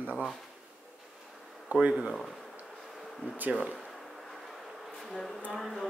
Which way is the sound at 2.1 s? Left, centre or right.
Centre.